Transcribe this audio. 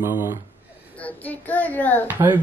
Mama. Hi.